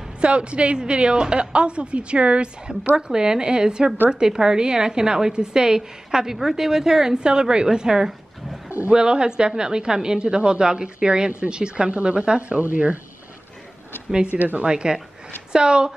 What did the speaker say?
So today's video also features Brooklynn. It is her birthday party, and I cannot wait to say happy birthday with her and celebrate with her. Willow has definitely come into the whole dog experience since she's come to live with us. Oh dear. Macy doesn't like it. So